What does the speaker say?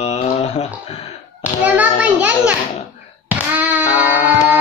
Nama panjangnya.